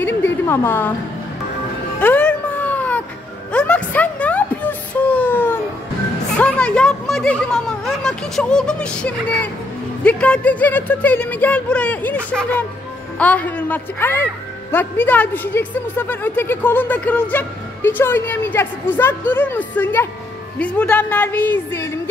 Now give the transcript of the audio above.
Dedim ama. Irmak! Irmak sen ne yapıyorsun? Sana yapma dedim ama Irmak hiç oldu mu şimdi? Dikkatlice tut elimi, gel buraya, in şuradan. Ah Irmak'cığım. Ay, bak bir daha düşeceksin, bu sefer öteki kolun da kırılacak. Hiç oynayamayacaksın. Uzak durur musun? Gel. Biz buradan Merve'yi izleyelim.